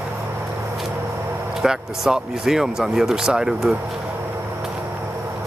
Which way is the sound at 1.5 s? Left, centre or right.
Centre.